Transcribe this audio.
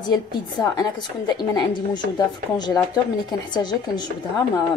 ديال البيتزا أنا كتكون دائما عندي موجودة في ال congélateur، ملي كنحتاجها كنجبدها. ما.